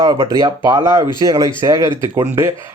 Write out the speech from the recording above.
பற்றிய பல விஷயங்களை சேகரித்து கொண்டு.